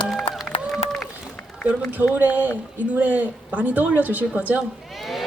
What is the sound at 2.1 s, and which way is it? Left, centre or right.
A woman's voice, right.